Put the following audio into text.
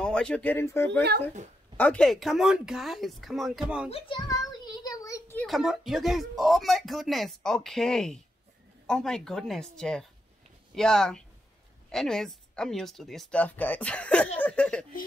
What you're getting for your birthday? Okay, come on, guys. Come on, come on. Come on, you guys. Oh my goodness. Okay. Oh my goodness, Jeff. Yeah. Anyways, I'm used to this stuff, guys.